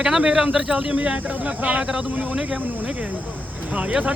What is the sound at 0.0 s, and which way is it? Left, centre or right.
Speech, centre.